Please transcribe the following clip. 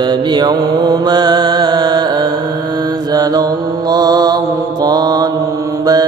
اتبعوا ما أنزل الله قالوا بل.